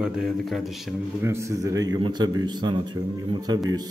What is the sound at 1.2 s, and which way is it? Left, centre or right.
A man's voice, centre.